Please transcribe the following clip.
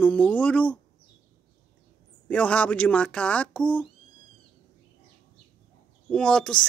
No muro, meu rabo de macaco, um outro.